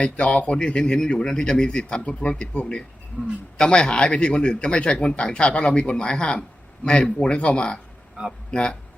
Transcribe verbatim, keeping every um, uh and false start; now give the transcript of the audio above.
จอคนที่เห็นเห็นอยู่นั้นที่จะมีสิทธิ์ทำธุรกิจพวกนี้ อืม จะไม่หายไปที่คนอื่น จะไม่ใช่คนต่างชาติเพราะเรามีกฎหมายห้าม ไม่ให้ผู้นั้นเข้ามา ครับ นะ